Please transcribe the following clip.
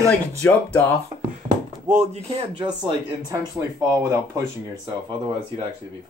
Like jumped off. Well, you can't just like intentionally fall without pushing yourself. Otherwise, you'd actually be.